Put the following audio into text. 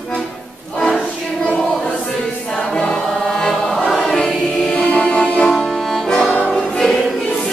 Ваши волосы вставали.